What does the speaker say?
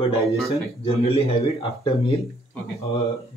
For digestion, Perfect. Generally have it after meal. Okay.